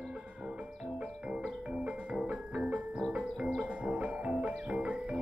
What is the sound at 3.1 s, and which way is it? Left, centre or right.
Music, right.